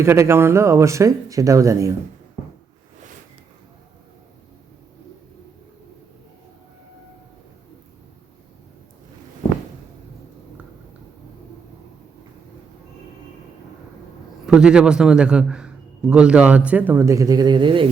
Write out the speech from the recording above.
পরীক্ষাটা কেমন হলো অবশ্যই সেটাও জানিও। প্রতিটা প্রশ্নের মধ্যে দেখো গোল দেওয়া হচ্ছে, তোমরা দেখে দেখে দেখে দেখে।